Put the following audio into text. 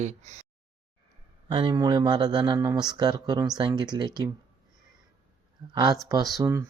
आणि मुळे महाराजांना नमस्कार करून सांगितले की आजपासून.